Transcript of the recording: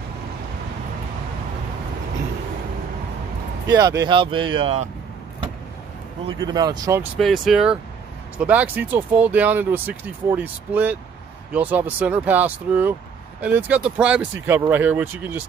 Yeah, they have a really good amount of trunk space here. So the back seats will fold down into a 60-40 split. You also have a center pass-through, and it's got the privacy cover right here, which you can just